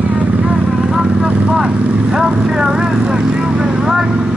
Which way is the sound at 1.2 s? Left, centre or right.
Right.